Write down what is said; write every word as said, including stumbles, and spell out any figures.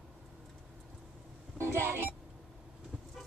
Daddy.